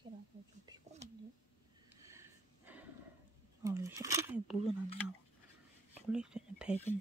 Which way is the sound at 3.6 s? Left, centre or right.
Centre.